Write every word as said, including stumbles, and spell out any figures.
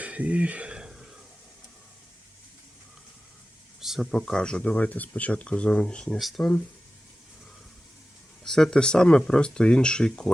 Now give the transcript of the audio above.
І все покажу. Давайте спочатку зовнішній стан. Все те саме, просто інший колір.